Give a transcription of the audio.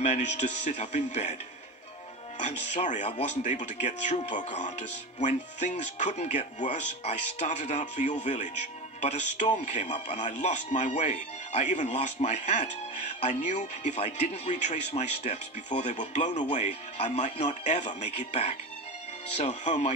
Managed to sit up in bed. I'm sorry I wasn't able to get through, Pocahontas. When things couldn't get worse, I started out for your village. But a storm came up and I lost my way. I even lost my hat. I knew if I didn't retrace my steps before they were blown away, I might not ever make it back. So home I